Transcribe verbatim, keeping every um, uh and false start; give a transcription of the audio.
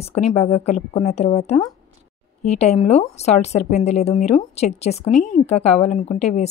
వేసుకుని బాగా కలుపుకున్న తర్వాత ఈ టైంలో సాల్ట్ సరిపోయిందో లేదో మీరు చెక్ చేసుకుని ఇంకా కావాలనుకుంటే వేసు.